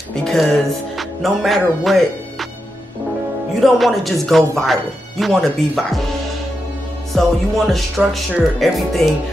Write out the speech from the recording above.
Because no matter what, you don't want to just go viral. You want to be viral. So you want to structure everything.